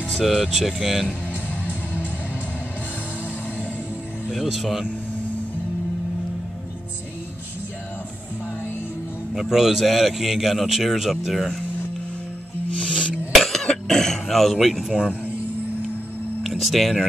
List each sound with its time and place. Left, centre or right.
0.2 s a man's voice: centre
4.3 s a man's voice: centre
9.3 s a man's voice: centre
12.7 s music: centre
13.3 s cough: centre
13.8 s speech: centre
16.4 s speech: centre